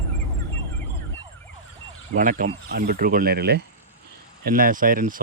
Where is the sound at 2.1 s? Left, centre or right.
Right.